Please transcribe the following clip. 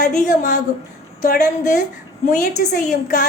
அதிகமாகும். தொடர்ந்து முயற்சி செய்யும்.